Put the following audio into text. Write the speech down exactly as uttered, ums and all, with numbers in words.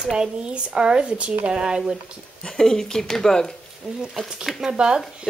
Why these are the two that I would keep. You'd keep your bug. Mm-hmm. I'd keep my bug.